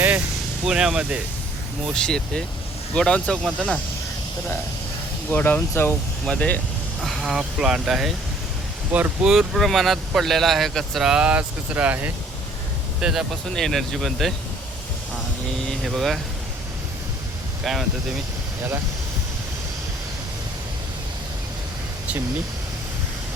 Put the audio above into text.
हे पुण्यामध्ये मोशी येथे गोडाऊन चौक म्हणतो ना, तर गोडाऊन चौकमध्ये हा प्लांट आहे. भरपूर प्रमाणात पडलेला आहे, कचराच कचरा आहे. त्याच्यापासून एनर्जी बनते. आणि हे बघा, काय म्हणता तुम्ही याला, चिमणी.